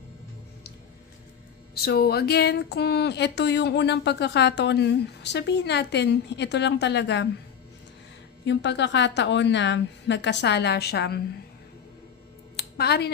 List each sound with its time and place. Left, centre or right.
1.7 s speech: left
8.4 s speech: left
12.5 s a sound: left